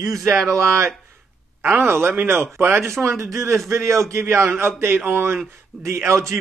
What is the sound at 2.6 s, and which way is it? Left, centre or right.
Speech, right.